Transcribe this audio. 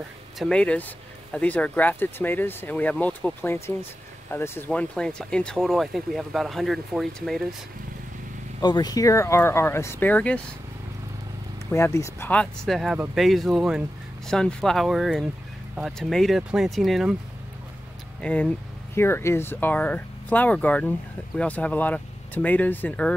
Tomatoes. These are grafted tomatoes, and we have multiple plantings. This is one plant. In total, I think we have about 140 tomatoes. Over here are our asparagus. We have these pots that have a basil and sunflower and tomato planting in them. And here is our flower garden. We also have a lot of tomatoes and herbs.